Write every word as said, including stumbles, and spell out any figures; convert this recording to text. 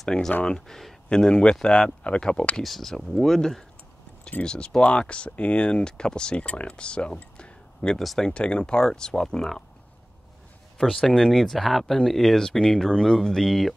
Things on. And then with that, I have a couple pieces of wood to use as blocks and a couple C-clamps. So we'll get this thing taken apart, swap them out. First thing that needs to happen is we need to remove the